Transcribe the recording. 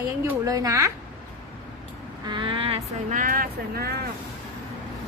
ยังอยู่เลยนะ สวยมาก สวยมาก